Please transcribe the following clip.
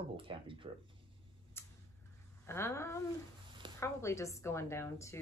Camping trip? Probably just going down to